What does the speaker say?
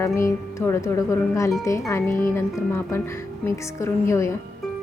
मी थोडं थोडं करून घालते आणि नंतर मग आपण मिक्स करून घेऊया.